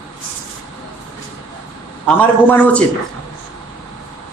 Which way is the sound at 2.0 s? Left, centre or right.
Centre.